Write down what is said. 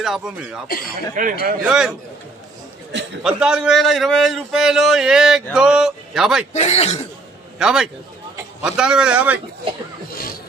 ఆపము, 25, 14,025 రూపాయలు. ఏక్ దో 50, 50, 14,050.